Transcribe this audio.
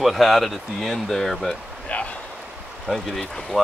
What had it at the end there, but yeah, I think it ate the black.